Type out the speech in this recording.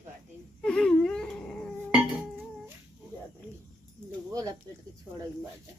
बाटे। जात हई, लुगवा लपेट के छोड़े के बाटे।